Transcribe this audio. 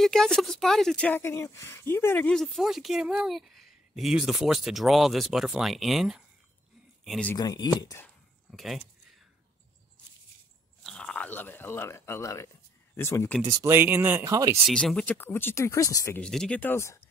You got some spiders attacking you. You better use the force to get him out here. He used the force to draw this butterfly in. And is he going to eat it? Okay. I love it. I love it. I love it. This one you can display in the holiday season with your three Christmas figures. Did you get those?